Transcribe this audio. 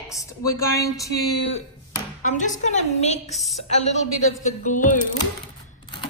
Next, I'm just going to mix a little bit of the glue.